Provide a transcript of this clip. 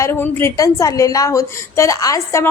होऊन रिटर्न चाललेला आहोत. तर आज त्या.